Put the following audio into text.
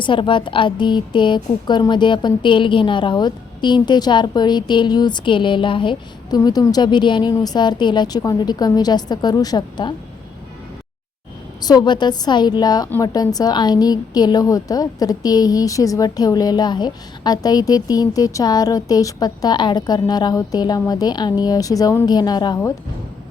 सर्वात आधी ते कुकरमध्ये आपण तेल घेणार आहोत. 3 ते 4 पळी तेल यूज केलेलं आहे. तुम्ही तुमच्या बिर्याणीनुसार तेलाची क्वांटिटी कमी जास्त करू शकता. सोबतच साईडला मटनचं आळणी केलं होतं, तर तेही शिजवत ठेवलेलं आहे. आता इथे 3 ते 4 तेजपत्ता ॲड करणार आहोत तेलामध्ये आणि शिजवून घेणार आहोत.